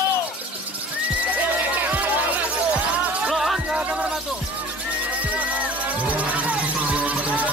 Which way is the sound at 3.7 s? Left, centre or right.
Centre.